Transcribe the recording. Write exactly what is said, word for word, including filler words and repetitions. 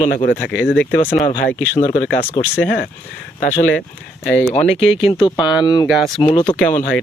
তুলনা করে থাকে। এই যে দেখতে পাচ্ছেন আমার ভাই কি সুন্দর করে কাজ করছে। হ্যাঁ, তা আসলে এই অনেকেই কিন্তু পান গাছ মূলত কেমন হয়।